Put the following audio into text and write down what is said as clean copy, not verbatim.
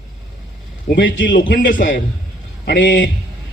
उमेशजी लोखंडे साहेब आणि.